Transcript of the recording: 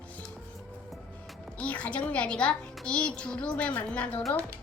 이 가장자리가 이 주름에 만나도록.